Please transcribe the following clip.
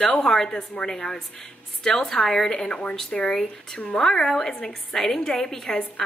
So hard this morning. I was still tired in Orangetheory. Tomorrow is an exciting day because